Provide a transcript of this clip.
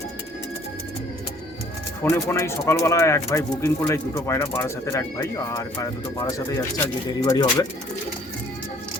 ফোনে ফোনেই সকালবেলা এক ভাই বুকিং করলে দুটো পায়রা, বারাসাতের এক ভাই, আর পায়রা দুটো বারাসাতে যাচ্ছে, আজকে ডেলিভারি হবে।